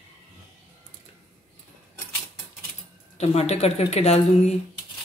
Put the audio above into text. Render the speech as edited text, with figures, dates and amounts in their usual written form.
टमाटर कट करके डाल दूंगी।